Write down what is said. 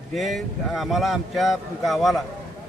जे आम्हाला आमच्या गावाला.